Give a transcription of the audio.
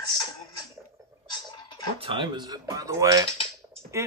What time is it, by the way? It